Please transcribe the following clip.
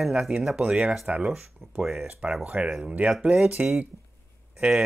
En la tienda podría gastarlos, pues, para coger el Undead Pledge y